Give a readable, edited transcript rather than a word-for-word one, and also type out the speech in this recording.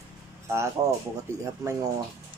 ขาก็ปกติครับไม่งอ